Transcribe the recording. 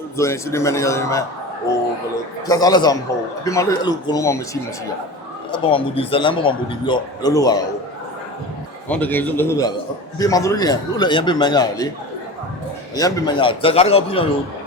ဆိုရင် shooting manager တွေမဲ့ဟိုဘယ်လိုဖြတ်စားလက်စားမဟုတ်ဘူး။အပြင်မှာလည်းအဲ့လိုအကုန်လုံးမှမရှိရအပေါ်မှာမူတည်ဇာတ်လမ်းပေါ်မှာမူတည်ပြီးတော့လုပ်လို့ရတာဟုတ်နော်တကယ်လို့လုပ်လို့ရတာအပြင်မှာဆိုလို့ရှိရင်တို့လည်းအရင်ပင်ပန်းကြတယ်လေ။အရင်ပင်ပန်းကြဇာတ်ကားတစ်ကောက်ဖြစ်လို့။